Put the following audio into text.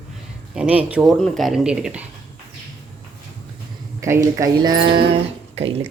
ഞാനേ ചോറിന് കരണ്ടി എടുക്കട്ടെ. കയ്യിൽ കയ്യിൽ കയ്യിൽ.